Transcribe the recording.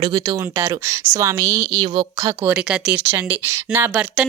అడుగుతూ ఉంటారు, స్వామి ఈ ఒక్క కోరిక తీర్చండి, నా భర్తను.